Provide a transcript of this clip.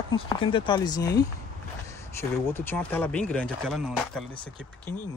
Com uns pequenos detalhezinhos aí. Deixa eu ver, o outro tinha uma tela bem grande. A tela não, a tela desse aqui é pequenininha.